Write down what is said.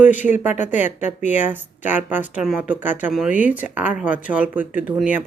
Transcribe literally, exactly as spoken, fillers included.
শিলপাটাতে একটা পেঁয়াজ, চার পাঁচটার মতো কাঁচামরিচ আর হচ্ছে অল্প একটু ধনিয়া।